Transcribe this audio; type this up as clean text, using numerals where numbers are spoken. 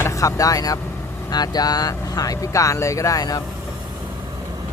ขับได้นะครับ อาจจะหายพิการเลยก็ได้นะครับ